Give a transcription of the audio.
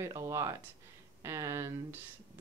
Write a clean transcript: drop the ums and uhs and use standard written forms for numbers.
A lot, and